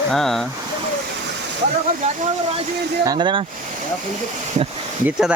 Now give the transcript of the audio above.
ಹಾಂ, ಹೆಂಗದಣ್ಣ ಗಿಚ್ಚದ?